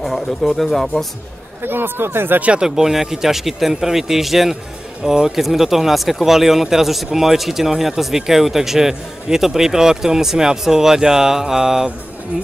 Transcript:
A do toho ten zápas. Tak ono skôr ten začiatok bol nejaký ťažký, ten prvý týždeň, keď sme do toho naskakovali, ono teraz už si pomaličky tie nohy na to zvykajú, takže je to príprava, ktorú musíme absolvovať a